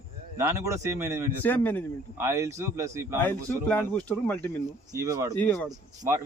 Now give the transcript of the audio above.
దాన్ని కూడా same management? Same management. Oils plus ఈ oils, plant booster, మల్టీమిన్. ఇవే వాడు. ఇవే వాడుతాం.